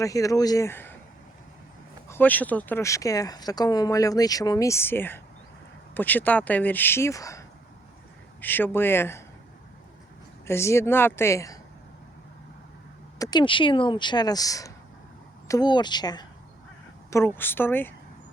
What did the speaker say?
Дорогі друзі, хочу тут трошки в такому мальовничому місці почитати віршів, щоб з'єднати таким чином через творче простори.